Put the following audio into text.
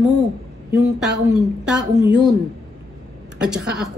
Mo, yung taong yun. At saka ako.